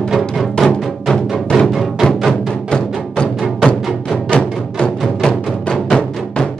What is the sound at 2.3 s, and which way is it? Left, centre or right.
Music, centre.